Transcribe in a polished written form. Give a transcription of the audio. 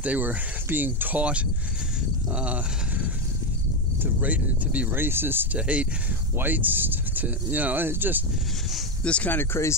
They were being taught to be racist, to hate whites, to, you know, just this kind of crazy.